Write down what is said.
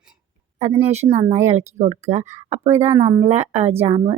അതിനുശേഷം നന്നായി ഇളക്കി കൊടുക്കുക. അപ്പോൾ ഇതാ നമ്മളെ ജാമ്.